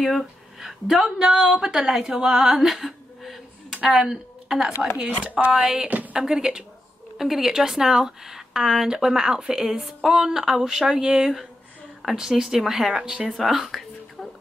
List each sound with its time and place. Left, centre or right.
0.0 s speech: centre
1.3 s a woman's voice: centre
1.6 s a woman's voice: centre
5.5 s speech: centre
5.9 s speech: right
6.1 s speech: centre
13.4 s whispering: centre